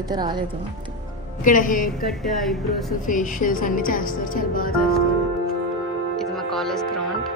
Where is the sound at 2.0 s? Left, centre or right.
Centre.